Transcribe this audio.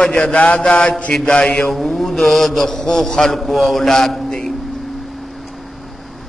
وجه دا ده چې دا یهود د ښو خلکو اولاد دی.